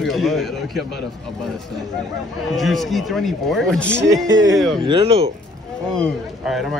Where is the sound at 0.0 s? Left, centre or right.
Centre.